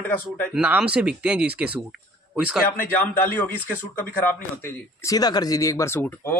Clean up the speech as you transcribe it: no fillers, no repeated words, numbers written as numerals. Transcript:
का सूट है, नाम से बिकते हैं जी इसके सूट। और इसका आपने जाम डाली होगी, इसके सूट कभी खराब नहीं होते जी। सीधा कर दीजिए एक बार सूट।